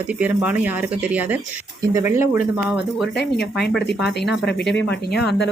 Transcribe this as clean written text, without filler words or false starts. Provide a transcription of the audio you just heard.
பற்றி பெரும்பாலும் யாருக்கும் தெரியாது. இந்த வெள்ளை உளுந்து மாவு வந்து ஒரு டைம் நீங்கள் பயன்படுத்தி பார்த்தீங்கன்னா அப்புறம் விடவே மாட்டீங்க. அந்த.